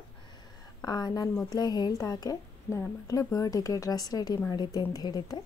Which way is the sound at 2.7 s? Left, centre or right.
Left.